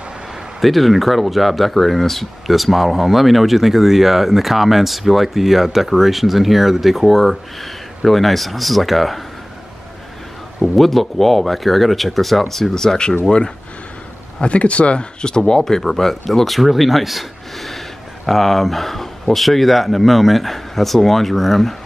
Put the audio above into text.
They did an incredible job decorating this model home. Let me know what you think of the in the comments if you like the decorations in here, the decor, really nice. This is like a wood look wall back here. I got to check this out and see if it's actually wood. I think it's just a wallpaper, but it looks really nice. We'll show you that in a moment. That's the laundry room.